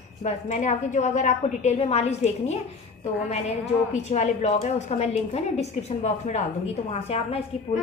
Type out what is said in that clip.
बस मैंने आपकी जो, अगर आपको डिटेल में मालिश देखनी है तो मैंने जो पीछे वाले ब्लॉग है उसका मैं लिंक है ना डिस्क्रिप्शन बॉक्स में डाल दूंगी, तो वहाँ से आप ना इसकी पूरी।